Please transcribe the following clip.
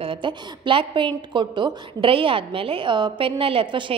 ಆಗುತ್ತೆ. Black paint ಕೊಟ್ಟು dry ಆದಮೇಲೆ ಪೆನ್ನಲ್ಲಿ ಅಥವಾ.